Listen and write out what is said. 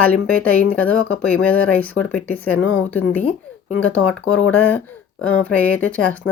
తాలింపు అయితే అయింది కదా, ఒక పొయ్యి మీద రైస్ కూడా పెట్టేసాను, అవుతుంది. ఇంకా తోటకూర కూడా ఫ్రై అయితే చేస్తున్నాను.